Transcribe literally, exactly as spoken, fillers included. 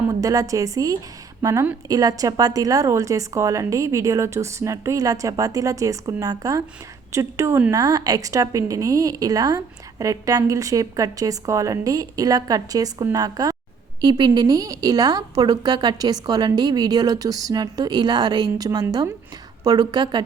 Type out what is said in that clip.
ముద్దలా చేసి మనం ఇలా చపాతీలా రోల్ చేసుకోవాలండి. వీడియోలో చూస్తున్నట్టు ఇలా చపాతీలా చేసుకున్నాక చుట్టూ ఉన్న ఎక్స్ట్రా పిండిని ఇలా rectangle shape cut చేసుకోవాలండి. ఇలా కట్ చేసుకున్నాక ఈ పిండిని ఇలా పొడుగ్గా కట్ చేసుకోవాలండి. వీడియోలో చూస్తున్నట్టు ఇలా అర ఇంచు మందం పొడుగ్గా కట్.